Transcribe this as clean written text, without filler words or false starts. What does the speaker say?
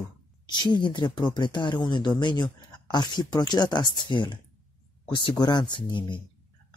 Cine dintre proprietarii unui domeniu ar fi procedat astfel? Cu siguranță nimeni.